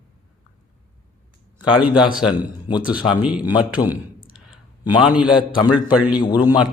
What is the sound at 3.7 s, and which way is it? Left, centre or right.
Speech, centre.